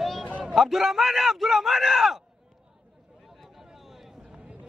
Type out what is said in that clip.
عبدالرحمن، عبدالرحمن.